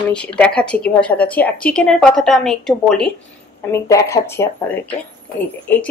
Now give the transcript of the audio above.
আমি দেখাচ্ছি কিভাবে সাজাচ্ছি। আর চিকেনের কথাটা আমি একটু বলি, আমি দেখাচ্ছি আপনাদেরকে। এই যে এই।